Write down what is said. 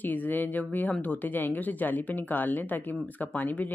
चीज़ें जब भी हम धोते जाएंगे उसे जाली पे निकाल लें ताकि इसका पानी भी।